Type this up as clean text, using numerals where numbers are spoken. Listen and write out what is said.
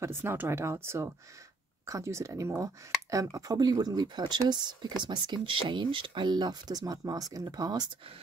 But it's now dried out, so can't use it anymore. I probably wouldn't repurchase because my skin changed. I loved this mud mask in the past.